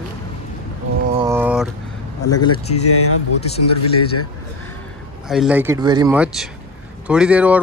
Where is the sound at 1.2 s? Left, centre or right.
Centre.